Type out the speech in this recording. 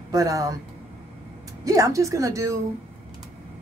But yeah, I'm just going to do